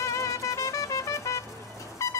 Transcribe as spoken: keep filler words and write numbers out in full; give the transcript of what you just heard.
(no speech)